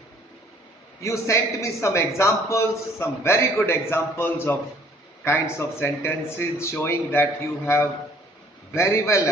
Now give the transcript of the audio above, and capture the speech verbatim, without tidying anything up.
You sent me some examples, some very good examples of kinds of sentences showing that you have very well.